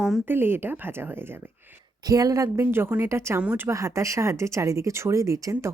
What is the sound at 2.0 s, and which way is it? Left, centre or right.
Speech, right.